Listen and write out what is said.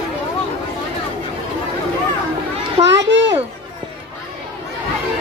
Fadil.